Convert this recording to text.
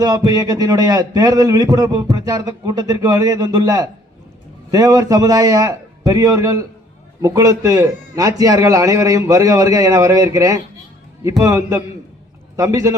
பாதுகாப்பு இயக்கத்தினுடைய தேர்தல் விழிப்புணர்வு பிரச்சார கூட்டத்திற்கு வருகை தந்துள்ள தேவர் சமுதாய பெரியோர்கள், முக்குளத்து நாச்சியார்கள் அனைவரையும் வருக வருக என வரவேற்கிறேன். இப்போ இந்த தம்பி சொன்ன